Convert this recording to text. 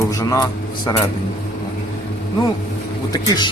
Довжина всередині. Ну, такі ж.